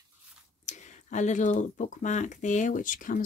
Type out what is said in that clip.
A little bookmark there, which comes